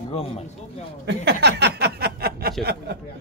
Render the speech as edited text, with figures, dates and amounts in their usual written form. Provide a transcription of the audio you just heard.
Roma. Check.